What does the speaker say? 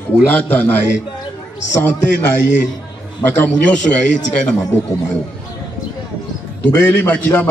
Kolata na ye, santé na ye, makambo nyonso ya ye etikali na maboko ma yo. Tobeyeli makila.